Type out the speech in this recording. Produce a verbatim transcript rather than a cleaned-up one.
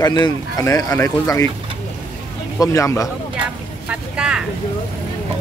อันหนึ่งอันไหนอันไหนคนสั่งอีก ต้มยำเหรอ ต้มยำปาปริก้า